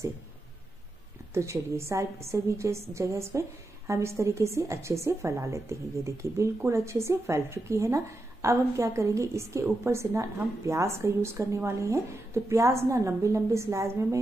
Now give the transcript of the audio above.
तो चलिए सभी जगह पे हम इस तरीके से अच्छे से फैला लेते हैं। ये देखिए बिल्कुल अच्छे से फैल चुकी है ना। अब हम क्या करेंगे, इसके ऊपर से ना हम प्याज का यूज़ करने वाले हैं। तो प्याज ना लंबे लंबे स्लाइस में मैं